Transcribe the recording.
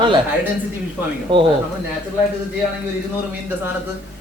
High density fish farming. നമ്മൾ natural ആയിട്ട് ഇത് ചെയ്യുകയാണെങ്കിൽ ഒരു 200 മീനിന്റെ സ്ഥാനത്ത്.